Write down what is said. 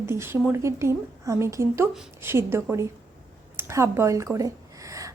দেশি মুরগির ডিম আমি কিন্তু সিদ্ধ করি হাফ বয়েল করে।